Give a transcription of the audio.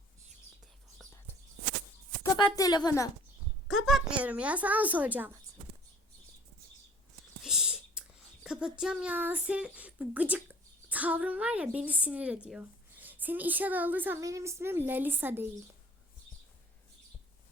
Telefonu kapat. Kapat telefonu. Kapatmıyorum ya, sana mı soracağım? Üş, kapatacağım ya. Senin bu gıcık tavrın var ya, beni sinir ediyor. Seni işe de alırsam benim ismim Lalisa değil.